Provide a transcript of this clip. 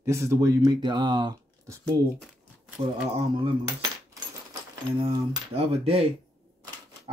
This is the way you make the spool for the Aluminums. And the other day,